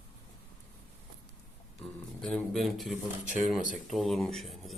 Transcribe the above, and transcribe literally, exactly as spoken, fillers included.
Hmm, Benim benim tripodu çevirmesek de olurmuş yani.